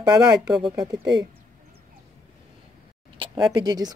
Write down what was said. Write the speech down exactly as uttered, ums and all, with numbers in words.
Parar de provocar T T? Vai pedir desculpa.